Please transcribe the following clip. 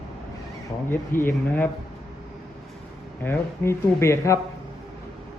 ของ SPM นะครับ แล้วนี่ตู้เบสครับ